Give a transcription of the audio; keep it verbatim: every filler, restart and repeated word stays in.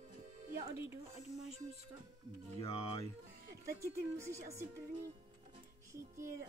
Já odejdu, ať máš místo. Jaj. Tati, ty musíš asi první chytit.